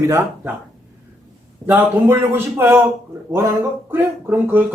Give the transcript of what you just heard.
자, 나 돈 벌려고 싶어요. 원하는 거? 그래요. 그럼 그